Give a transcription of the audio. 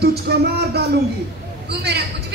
तुझको मार डालूंगी। तू मेरा कुछ।